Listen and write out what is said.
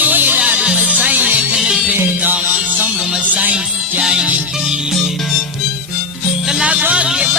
ရ ရမဆိုင် ခနဖေတော် ဆုံးရမဆိုင် ကြိုင် တလာကောကီဘ